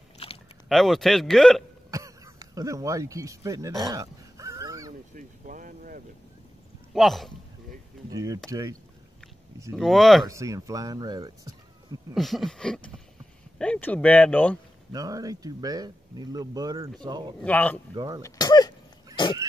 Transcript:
That was taste good. Well, then why you keep spitting it out? When he sees flying rabbits. Wow. Dear Chase. He said, you What? Start seeing flying rabbits. Ain't too bad though. No, it ain't too bad. Need a little butter and salt and garlic.